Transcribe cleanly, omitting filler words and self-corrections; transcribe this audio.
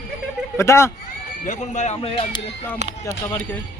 কোথা? দেখুন ভাই, আমরা এই আজকে এসলাম চেষ্টা পার্কে।